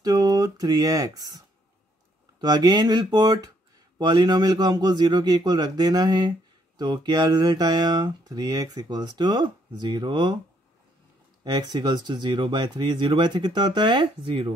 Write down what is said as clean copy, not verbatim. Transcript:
To 3x। तो again will put polynomial को हमको 0 के इक्वल रख देना है। तो क्या रिजल्ट आया, 3x equals to 0, x equals to 0 by 3, 0 by 3 कितना होता है 0।